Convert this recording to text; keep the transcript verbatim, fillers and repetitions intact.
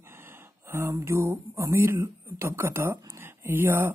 जो अमीर तबका था या।